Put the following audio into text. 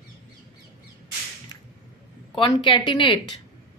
Concatenate.